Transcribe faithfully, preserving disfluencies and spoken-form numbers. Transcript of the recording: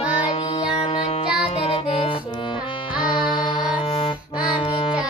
বাড়ি আমার চাঁদের দেশে, আমি।